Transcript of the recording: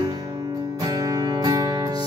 (no speech)